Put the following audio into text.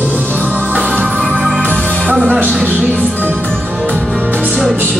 А в нашей жизни все еще.